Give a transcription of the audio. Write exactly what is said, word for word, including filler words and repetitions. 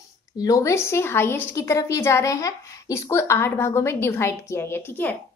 Lowest से highest की तरफ ये जा रहे हैं, इसको आठ भागों में डिवाइड किया गया, ठीक है।